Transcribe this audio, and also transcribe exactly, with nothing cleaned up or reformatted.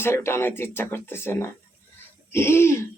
টানাইতে ইচ্ছা করতেছে না।